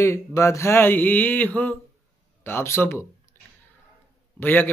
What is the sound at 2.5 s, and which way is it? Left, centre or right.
Speech, left.